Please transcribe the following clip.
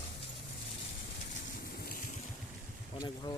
অনেক বড়।